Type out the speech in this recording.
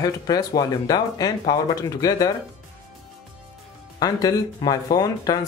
I have to press volume down and power button together until my phone turns